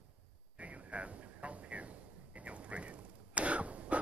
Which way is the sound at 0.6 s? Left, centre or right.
Right.